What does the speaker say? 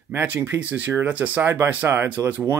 matching pieces here. That's a side-by-side, so that's one